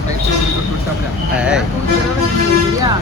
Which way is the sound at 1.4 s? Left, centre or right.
Centre.